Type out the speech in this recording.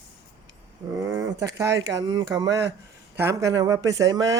ทักทายกันเข้ามาถามกันนะว่าไปไสมา